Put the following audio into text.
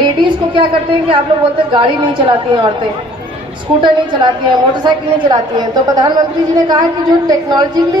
Ladies को क्या करते हैं कि आप लोग बोलते हैं गाड़ी नहीं चलाती हैं औरतें, स्कूटर नहीं चलाती हैं, मोटरसाइकिल नहीं चलाती हैं। तो प्रधानमंत्री जी ने कहा कि जो टेक्नोलॉजिकली